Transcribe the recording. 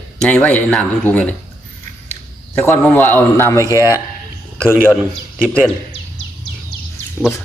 ใหญ่ไว้น้ำสูงๆเลย แต่ก่อนผมว่าเอาน้ำไว้แค่เครื่องเดียว10 เซน บ่